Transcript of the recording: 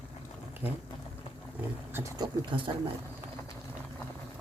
이렇게. 예, 아직 조금 더 삶아요.